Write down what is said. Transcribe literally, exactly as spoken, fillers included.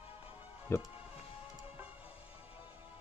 Yep.